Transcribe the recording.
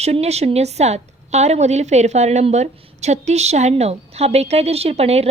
007 आरमधील फेरफार नंबर 3696 हा बेकायदेशीरपणे.